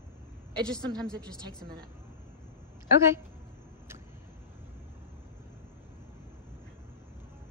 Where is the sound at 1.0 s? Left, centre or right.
Centre.